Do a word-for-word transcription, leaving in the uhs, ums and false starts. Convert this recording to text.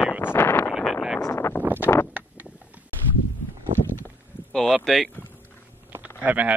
What's gonna hit next. Little update. I haven't had